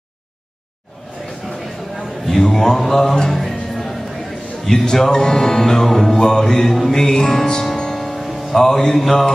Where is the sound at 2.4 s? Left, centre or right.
Centre.